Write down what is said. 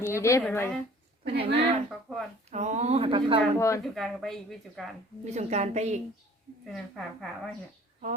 ดีเด้เพิ่นว่า เพิ่นให้มา พักผ่อน อ๋อให้พักผ่อน วิจุการก็ไปอีกวิจุการ มีสงกรานต์ไปอีก เป็นผาไว้เนี่ย อ๋อ